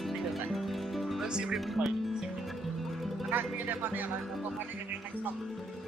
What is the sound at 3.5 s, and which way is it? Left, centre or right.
Speech, right.